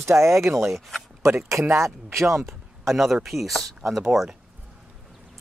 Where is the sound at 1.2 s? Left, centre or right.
Right.